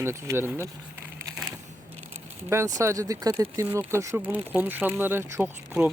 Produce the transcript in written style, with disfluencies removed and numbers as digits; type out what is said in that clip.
Üzerinden. Ben sadece dikkat ettiğim nokta şu: bunun konuşanları çok problem.